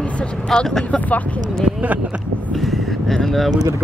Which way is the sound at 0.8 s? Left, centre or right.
Left.